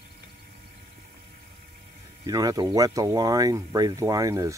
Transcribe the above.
You don't have to wet the line. Braided line is